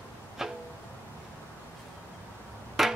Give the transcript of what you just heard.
(no speech)